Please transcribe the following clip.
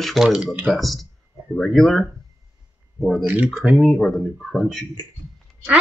Which one is the best? Regular, or the new creamy, or the new crunchy?